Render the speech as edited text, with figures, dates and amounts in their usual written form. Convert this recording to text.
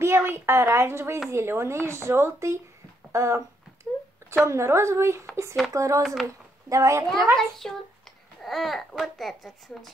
Белый, оранжевый, зеленый, желтый, темно-розовый и светло-розовый. Давай открывать. Я хочу вот этот сначала.